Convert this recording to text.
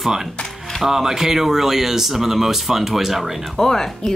Fun. Akedo really is some of the most fun toys out right now. Or you